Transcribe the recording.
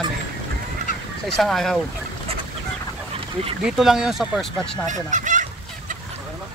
Sa isang araw. Dito lang yun sa first batch natin ha.